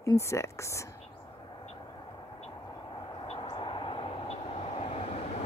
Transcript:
Insects.